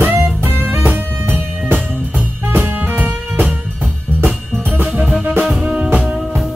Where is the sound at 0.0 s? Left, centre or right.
Right.